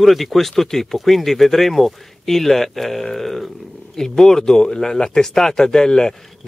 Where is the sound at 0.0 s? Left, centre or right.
Centre.